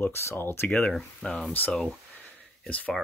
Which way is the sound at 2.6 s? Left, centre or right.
Left.